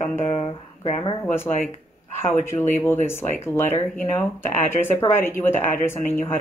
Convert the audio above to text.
On the grammar was like, how would you label this like letter, you know, the address. It provided you with the address and then you had